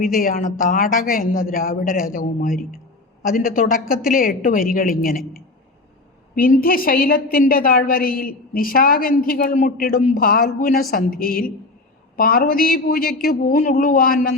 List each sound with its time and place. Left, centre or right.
0.0 s a woman's voice: left
6.3 s a woman's voice: left